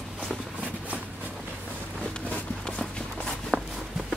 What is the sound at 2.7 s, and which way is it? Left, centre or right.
Walk, centre.